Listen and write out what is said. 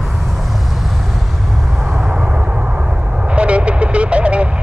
4863, flight heading.